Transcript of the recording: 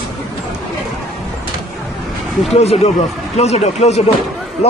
Close the door, bro. Close the door, close the door.